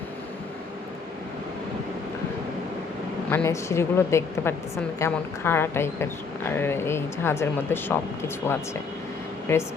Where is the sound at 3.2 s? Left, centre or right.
Centre.